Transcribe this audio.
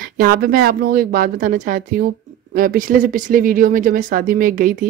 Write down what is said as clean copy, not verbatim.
यहाँ पे मैं आप लोगों को एक बात बताना चाहती हूँ, पिछले से पिछले वीडियो में जब मैं शादी में गई थी।